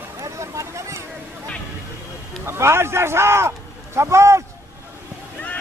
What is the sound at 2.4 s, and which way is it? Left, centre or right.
Speech, right.